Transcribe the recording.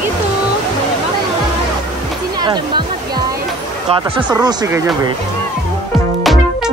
Itu banyak banget. Di sini adem banget, guys. Ke atasnya seru sih kayaknya, Be.